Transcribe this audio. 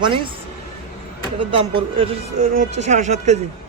Japanese, এটার দাম পড়বে, এটা হচ্ছে 7.5 কেজি।